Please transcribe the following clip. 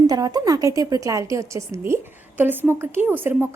తర్వాత నాకైతే ఇప్పుడు క్లారిటీ వచ్చేసింది. తులసి మొక్కకి ఉసిరి మొక్క.